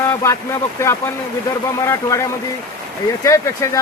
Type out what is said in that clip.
बातम्या बघतोय आपण विदर्भ मराठवाड्यामध्ये याच्यापेक्षा.